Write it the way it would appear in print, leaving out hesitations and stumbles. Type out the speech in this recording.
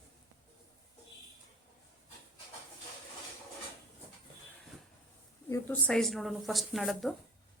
ಇವ್ರದ್ದು ಸೈಜ್ ನೋಡೋಣ ಫಸ್ಟ್ ನಡದ್ದು.